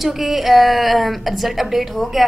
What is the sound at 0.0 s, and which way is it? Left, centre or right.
A woman's voice, centre.